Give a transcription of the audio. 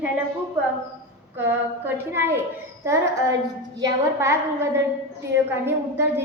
लिहायला खूप कठीण आहे. तर यावर बाळ गंगाधर टिळकांनी उत्तर दिले.